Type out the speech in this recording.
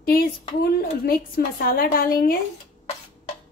Teaspoon mix मसाला डालेंगे।